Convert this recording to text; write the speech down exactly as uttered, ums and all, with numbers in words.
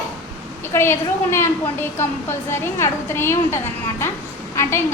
ఇక్కడ ఎదురుగా ఉన్నాయనుకోండి, కంపల్సరీ ఇంకా అడుగుతూనే ఉంటుంది అనమాట. అంటే.